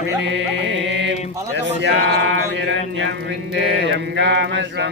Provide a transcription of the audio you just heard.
యస్యామిరణ్యం విందేయం గామశ్వం.